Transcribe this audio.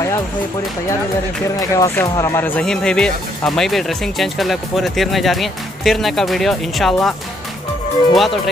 फयाज भाई पूरी तैयारी ले रही तैरने के वास्ते और हमारे ज़हीम भाई भी, मैं भी ड्रेसिंग चेंज कर ले पूरे तैरने जा रही हैं। तैरने का वीडियो इंशाल्लाह हुआ तो।